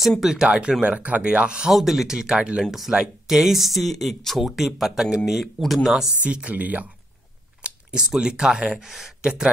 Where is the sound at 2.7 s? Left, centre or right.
Centre.